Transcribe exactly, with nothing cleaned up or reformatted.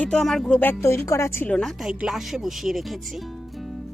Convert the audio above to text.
তো আমার grow bag তৈরি করা ছিল না, তাই গ্লাসে বসিয়ে রেখেছি।